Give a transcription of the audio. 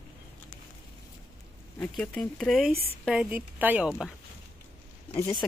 Aqui eu tenho 3 pés de taioba. Mas esse